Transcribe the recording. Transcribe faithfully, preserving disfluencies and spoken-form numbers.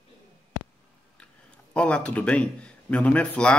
Olá, tudo bem? Meu nome é Flávio.